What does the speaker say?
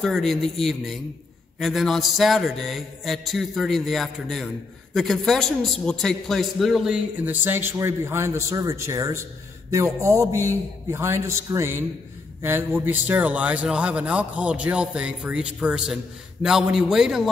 In the evening, and then on Saturday at 2:30 in the afternoon. The confessions will take place literally in the sanctuary behind the server chairs. They will all be behind a screen and will be sterilized, and I'll have an alcohol gel thing for each person. Now, when you wait in